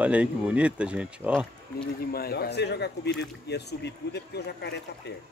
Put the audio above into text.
Olha aí que bonita, gente, ó. Linda demais, cara. Na hora que você jogar comida e ia subir tudo é porque o jacaré tá perto.